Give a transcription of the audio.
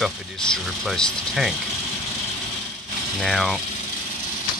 It is to replace the tank. Now,